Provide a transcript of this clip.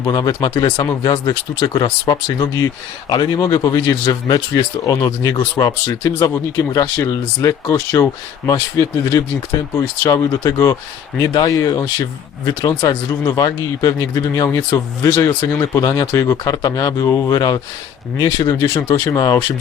Bo nawet ma tyle samo gwiazdek, sztuczek oraz słabszej nogi, ale nie mogę powiedzieć, że w meczu jest on od niego słabszy. Tym zawodnikiem gra się z lekkością, ma świetny dribbling, tempo i strzały, do tego nie daje on się wytrącać z równowagi i pewnie gdyby miał nieco wyżej ocenione podania, to jego karta miałaby overall nie 78, a